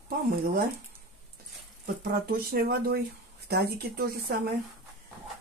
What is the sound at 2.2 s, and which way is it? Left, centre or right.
Speech, right.